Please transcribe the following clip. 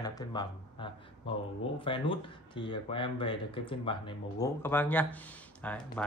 Là phiên bản màu gỗ Venus, thì của em về được cái phiên bản này màu gỗ các bác nhé. Đấy, và.